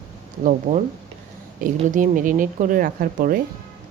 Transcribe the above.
লবণ এগুলো দিয়ে মেরিনেট করে রাখার পরে।